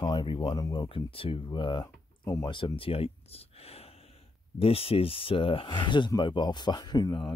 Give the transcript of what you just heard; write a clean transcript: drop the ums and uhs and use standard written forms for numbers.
Hi everyone, and welcome to All My 78. This is a mobile phone.